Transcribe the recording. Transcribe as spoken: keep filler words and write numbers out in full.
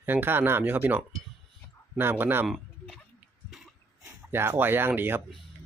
ยังค่าน้ำอยู่ครับพี่น้อง น้ำก็น้ำ ยาอ้อยย่างดีครับ